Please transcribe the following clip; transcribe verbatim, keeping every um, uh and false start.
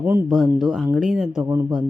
ತೊಗೊಂಡು ಬಂದು, ಅಂಗಡಿಯಿಂದ ತೊಗೊಂಡು ಬಂದು.